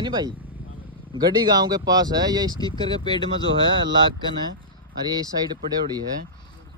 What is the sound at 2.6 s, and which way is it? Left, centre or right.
Speech, centre.